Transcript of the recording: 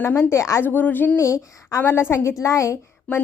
म्हणते, आज गुरुजींनी आम्हाला सांगितलं आहे.